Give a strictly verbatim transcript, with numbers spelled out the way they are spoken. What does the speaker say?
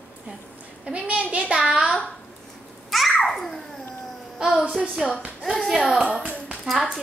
小面面跌倒。哦，秀秀，秀秀，好起。